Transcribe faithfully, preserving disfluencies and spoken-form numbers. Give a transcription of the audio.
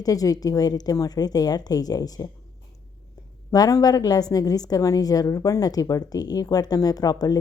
રીતે જોઈતી હોય એ રીતે મઠડી તૈયાર થઈ જાય છે. વારંવાર ગ્લાસને ગ્રીસ કરવાની જરૂર પણ નથી પડતી. એકવાર તમે પ્રોપરલી.